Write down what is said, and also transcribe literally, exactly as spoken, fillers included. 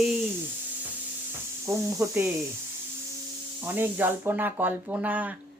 এই কুম্ভতে অনেক জল্পনা কল্পনা।